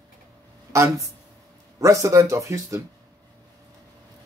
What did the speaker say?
and resident of Houston.